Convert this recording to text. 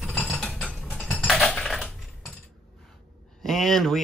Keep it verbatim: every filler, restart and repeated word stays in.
And we